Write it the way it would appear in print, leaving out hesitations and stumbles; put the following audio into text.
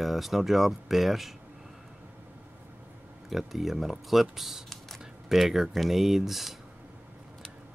Snow Job Bash. Got the metal clips, bag of grenades.